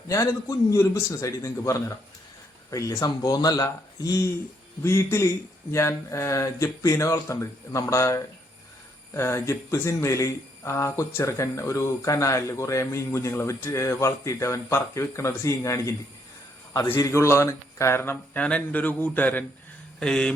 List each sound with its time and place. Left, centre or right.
0.1 s speech: left
3.1 s speech: left
18.4 s speech: centre
20.0 s speech: centre